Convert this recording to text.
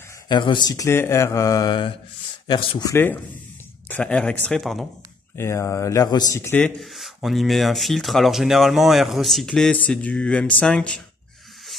Air recyclé, air soufflé, enfin air extrait, pardon. Et l'air recyclé, on y met un filtre. Alors généralement, air recyclé, c'est du M5.